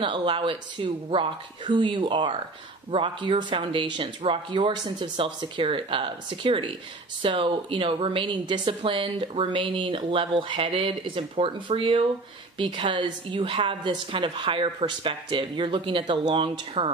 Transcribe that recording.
Allow it to rock who you are, rock your foundations, rock your sense of self-security. So, you know, remaining disciplined, remaining level-headed is important for you because you have this kind of higher perspective. You're looking at the long term.